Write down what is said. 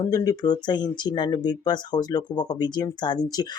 ముందుండి ప్రోత్సహించి నన్ను బిగ్ బాస్ హౌస్లోకి ఒక విజయం సాధించి.